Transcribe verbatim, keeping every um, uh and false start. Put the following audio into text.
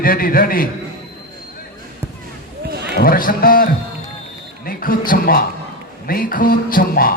Ready ready. এবারে সুন্দর নিখুঁত চুম্মা, নিখুঁত চুম্মা।